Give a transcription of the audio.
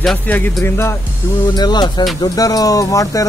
ಜಾಸ್ತಿ ಆಗಿದ್ರಿಂದ ಇವನ್ನೆಲ್ಲ ದೊಡ್ಡವರು ಮಾಡ್ತಾ ಇರೋ.